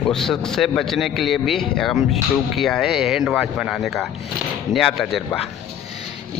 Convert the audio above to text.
उससे बचने के लिए भी हम शुरू किया है हैंड वाश बनाने का नया तजर्बा।